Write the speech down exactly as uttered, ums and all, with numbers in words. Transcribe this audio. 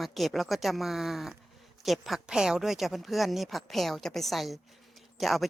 มาเก็บแล้วก็จะมาเก็บผักแพรวด้วยจ้ะเพื่อนๆนี่ผักแพรวจะไปใส่ จะเอาไป